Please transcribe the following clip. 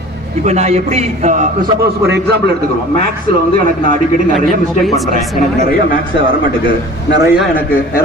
இப்போ நான் எப்படி, சப்போஸ் ஒரு எக்ஸாம்பிள் எடுத்துக்கிறோம். மேக்ஸ்ல வந்து எனக்கு நான் அடிக்கடி நிறைய மிஸ்டேக் பண்றேன், எனக்கு நிறைய மேக்ஸே வர மாட்டேங்குது, நிறைய எனக்கு.